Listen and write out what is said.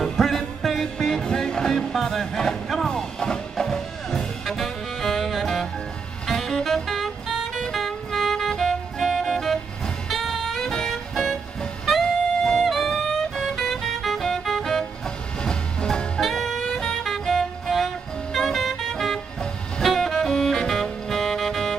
Pretty baby, take me by the hand. Come on.